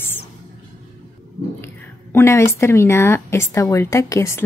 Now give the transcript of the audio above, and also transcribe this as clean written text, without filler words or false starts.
Una vez terminada esta vuelta, que es